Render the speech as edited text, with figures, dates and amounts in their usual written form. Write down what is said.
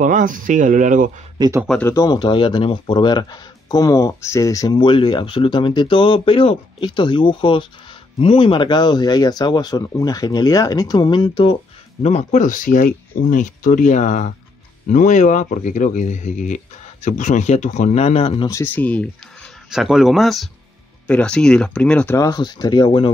Más, ¿sí? A lo largo de estos 4 tomos todavía tenemos por ver cómo se desenvuelve absolutamente todo, pero estos dibujos muy marcados de Ai Yazawa son una genialidad. En este momento no me acuerdo si hay una historia nueva, porque creo que desde que se puso en hiatus con Nana, no sé si sacó algo más, pero así de los primeros trabajos estaría bueno.